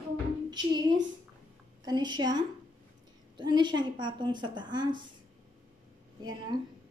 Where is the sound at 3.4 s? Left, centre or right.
Centre.